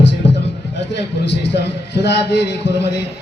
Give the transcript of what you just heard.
पुरुषेष्टम अस्त्रे पुरुषेष्टम Sudha Devi कुर्मदे।